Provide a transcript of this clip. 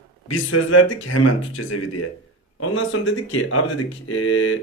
Biz söz verdik ki hemen tutacağız evi diye. Ondan sonra dedik ki abi dedik.